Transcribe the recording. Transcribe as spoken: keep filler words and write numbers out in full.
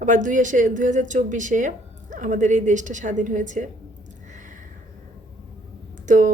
আবার দুই এসে দুই হাজার চব্বিশে আমাদের এই দেশটা স্বাধীন হয়েছে। তো।